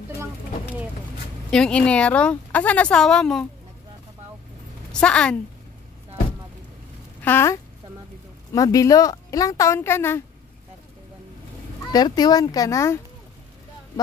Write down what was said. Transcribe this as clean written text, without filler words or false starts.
Ito lang po Enero. Yung Enero? Asan asawa mo? Nagtatrabaho po. Saan? Sa Mabilo. Ha? Sa Mabilo. Mabilo. Ilang taon ka na? 31. 31 ka na?